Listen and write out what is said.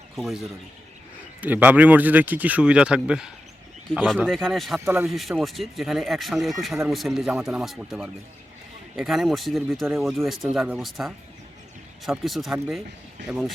খুবই জরুরি। এই বাবরি মসজিদে কি কি সুবিধা থাকবে? কী কী সুবিধা? এখানে সাততলা বিশিষ্ট মসজিদ, যেখানে একসঙ্গে 21,000 মুসল্লি জামাতে নামাজ পড়তে পারবে। এখানে মসজিদের ভিতরে অজু, ইস্তেঞ্জার ব্যবস্থা সব কিছু থাকবে এবং।